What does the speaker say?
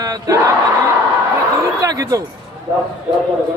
दरामध्ये मी देऊन टाकीतो.